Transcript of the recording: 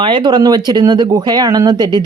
വായ തുറന്നു വച്ചിരുന്നത് ഗുഹയാണെന്ന്.